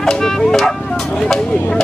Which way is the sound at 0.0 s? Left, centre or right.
Centre.